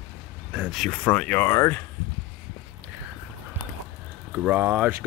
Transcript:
That's your front yard. Garage.